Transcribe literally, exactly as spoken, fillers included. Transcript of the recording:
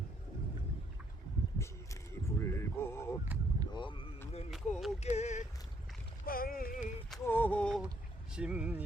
비리 불고 넘는 고개 황토.